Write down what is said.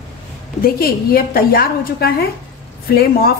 देखिए ये अब तैयार हो चुका है। Flame off.